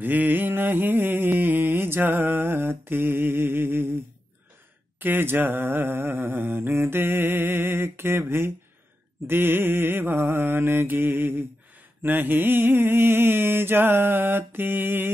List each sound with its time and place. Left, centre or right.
0.0 s mantra: right
4.9 s mantra: right